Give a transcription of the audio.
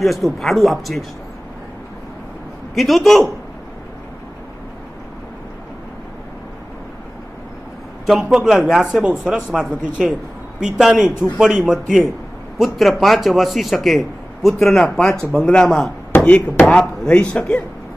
દિવસનું ભાડું આપજે એક્સ્ટ્રા. કીધું તું. ચંપકલાલ વ્યાસે બહુ સરસ વાત લખી છે, પિતાની ઝૂંપડી મધ્યે પુત્ર 5 વસી શકે, પુત્રના 5 બંગલામાં એક બાપ રહી શકે?